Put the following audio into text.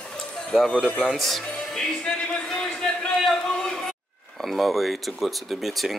Davo the plants. On my way to go to the meeting.